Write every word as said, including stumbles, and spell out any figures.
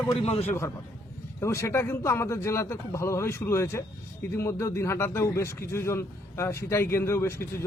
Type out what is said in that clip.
গরিব মানুষের ঘর পাবে এবং সেটা কিন্তু আমাদের জেলাতে খুব ভালোভাবেই শুরু হয়েছে। ইতিমধ্যেও দিনহাটাতেও বেশ কিছুজন, সিতাই কেন্দ্রেও বেশ কিছু।